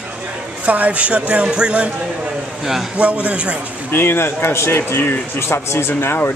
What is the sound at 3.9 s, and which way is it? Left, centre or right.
A man's voice, left.